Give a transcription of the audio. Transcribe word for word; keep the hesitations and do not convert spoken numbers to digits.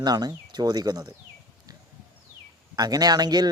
എന്നാണ് ചോദിക്കുന്നത്. അങ്ങനെയാണെങ്കിൽ.